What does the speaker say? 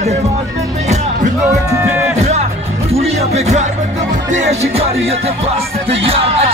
बिल्लो एक तेरे प्यार दुनिया बेकार, ते शिकारी ते वास्ते तैयार।